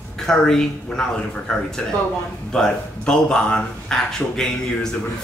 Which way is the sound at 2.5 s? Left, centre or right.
Centre.